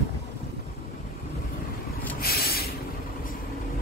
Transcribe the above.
(no speech)